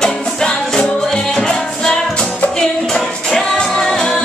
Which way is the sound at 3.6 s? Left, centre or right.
Centre.